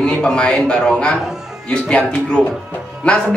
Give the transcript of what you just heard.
Ini pemain barongan Yustianti Group. Nah,